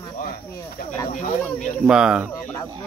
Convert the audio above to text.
វាក្តៅខ្លួន បាទ។ ក្តៅខ្លួន។